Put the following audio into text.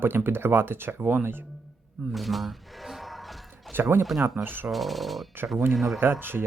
Потім підривати червоний. Не знаю. Червоні, понятно, що червоні навряд чи.